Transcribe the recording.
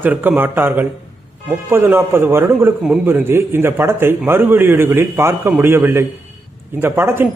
பார்த்திருக்க மாட்டார்கள். 30-40 வருடங்களுக்கு முன்பிருந்து இந்த படத்தை மறுவெளியீடுகளில் பார்க்க முடியவில்லை. இந்த படத்தின்